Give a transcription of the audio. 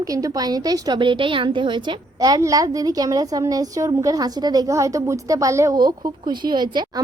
কিন্তু পাইনি, তাই স্ট্রবেরিটাই আনতে হয়েছে। অ্যাট লাস্ট দিদি ক্যামেরার সামনে এসেছে, ওর মুখের হাসিটা দেখে হয়তো বুঝতে পারলে ও খুব খুশি হয়েছে।